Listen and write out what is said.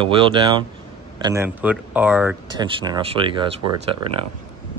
The wheel down and then put our tensioner. I'll show you guys where it's at right now.